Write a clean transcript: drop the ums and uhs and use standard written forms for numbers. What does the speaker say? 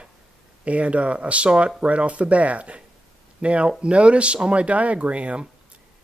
And I saw it right off the bat. Now, notice on my diagram,